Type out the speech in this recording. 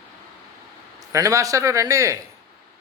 రండి మాస్టరు, రండి.